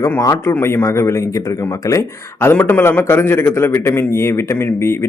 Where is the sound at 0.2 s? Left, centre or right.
Left.